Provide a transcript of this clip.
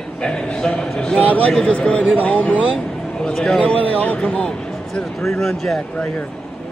Now, I'd like to just go ahead and hit a home run. Let's go. That way they all come home. Let's hit a three-run jack right here.